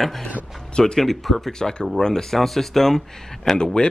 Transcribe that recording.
So it's gonna be perfect so I could run the sound system and the whip.